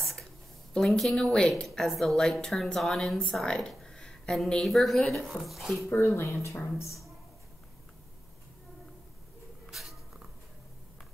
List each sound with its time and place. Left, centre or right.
0.0 s a sound: centre
0.7 s a woman's voice: centre
3.3 s a sound: centre
4.5 s a woman's voice: centre
5.9 s speech: left
9.7 s cat: centre